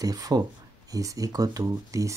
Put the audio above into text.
64 is equal to this.